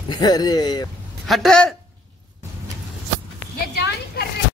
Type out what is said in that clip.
अरे हट। ये जान ही कर रहे।